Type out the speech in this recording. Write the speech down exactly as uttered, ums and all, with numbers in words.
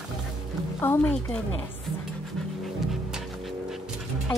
Oh my goodness. I